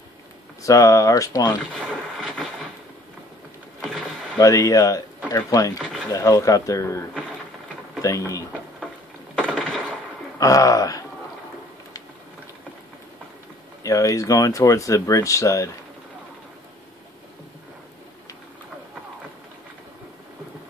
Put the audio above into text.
It's our spawn. By the airplane, the helicopter thingy. Ah. Yeah, he's going towards the bridge side.